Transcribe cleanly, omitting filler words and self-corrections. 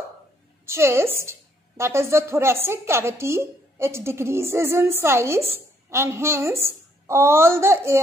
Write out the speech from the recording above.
Chest, that is the thoracic cavity, it decreases in size and hence all the air